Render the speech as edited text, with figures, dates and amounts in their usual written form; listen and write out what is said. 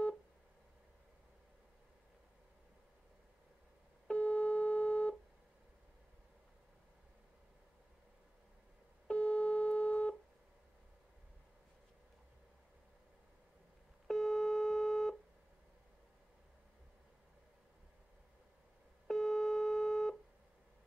(no speech)